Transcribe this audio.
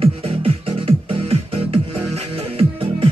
(no speech)